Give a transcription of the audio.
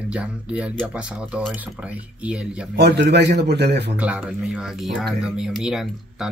Ya él había pasado todo eso por ahí. Y él ya me Oh, tú lo ibas diciendo por teléfono. Claro, él me iba guiando, me dijo, mira, en tal